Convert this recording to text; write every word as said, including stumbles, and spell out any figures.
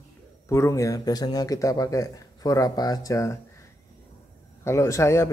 burung ya. Biasanya kita pakai fur apa aja. Kalau saya.